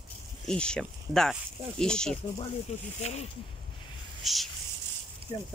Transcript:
Ищем. Да, ищи. Так что вот так, арбалет очень хороший. Ищи. Всем.